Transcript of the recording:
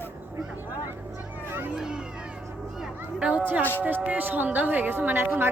এটা হচ্ছে আস্তে আস্তে সন্ধ্যা হয়ে গেছে, মানে এখন।